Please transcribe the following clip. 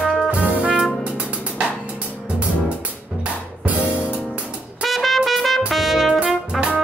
(no speech)